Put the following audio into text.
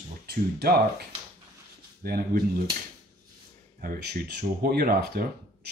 Or too dark, then it wouldn't look how it should. So what you're after,